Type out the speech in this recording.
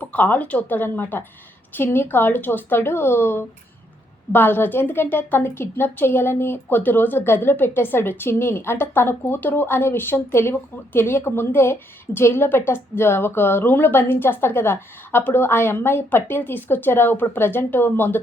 కాళ్ళు చూస్తాడనమాట. చిన్ని కాళ్ళు చూస్తాడు బాలరాజు. ఎందుకంటే తను కిడ్నాప్ చేయాలని కొద్ది రోజులు గదిలో పెట్టేశాడు చిన్నీని. అంటే తన కూతురు అనే విషయం తెలియక ముందే జైల్లో ఒక రూమ్లో బంధించేస్తాడు కదా. అప్పుడు ఆ అమ్మాయి పట్టీలు తీసుకొచ్చారా, ఇప్పుడు ప్రజెంట్ మందు.